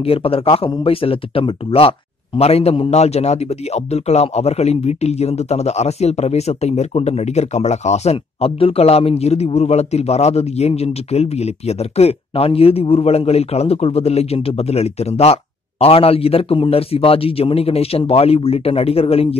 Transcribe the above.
பங்கேற்பதற்காக மும்பை செல்ல திட்டமிட்டுள்ளார். மறைந்த முன்னாள் ஜனாதிபதி அப்துல் கலாம் அவர்களின் வீட்டில் இருந்து தனது அரசியல் பிரவேசத்தை மேற்கொண்ட நடிகர் கமலஹாசன் அப்துல் கலாமின் இறுதி ஊர்வலத்தில் வராதது ஏன் என்று கேள்வி எழுப்பியதற்கு நான் இறுதி ஊர்வலங்களில் கலந்து கொள்வதில்லை என்று பதிலளித்திருந்தார். ஆனால் இதற்கு முன்னர் சிவாஜி, ஜெமினி கணேசன், வாலி உள்ளிட்ட நடிகர்களின்